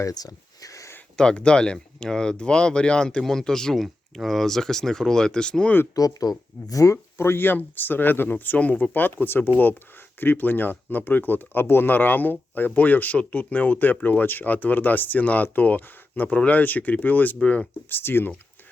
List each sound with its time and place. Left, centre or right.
0.1 s a sound: left
1.1 s speech: centre
5.9 s speech: left
7.2 s speech: left
17.8 s speech: left